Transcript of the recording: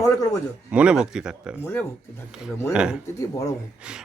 ভালো করে বোঝো। মনে ভক্তি থাকতে হবে। মনে ভক্তি থাকতে হবে, মনে ভক্তিটি বড় ভক্তি।